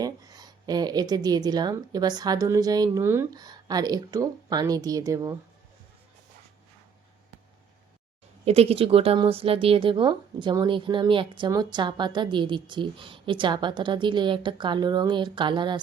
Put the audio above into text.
এতে দিয়ে দিলাম। এবার স্বাদ অনুযায়ী নুন আর একটু পানি দিয়ে দেব। এতে কিছু গোটা মশলা দিয়ে দেব, যেমন এখানে আমি 1 চামচ চা পাতা দিয়ে দিচ্ছি। এই চা পাতাটা দিলে একটা কালো রঙের কালার।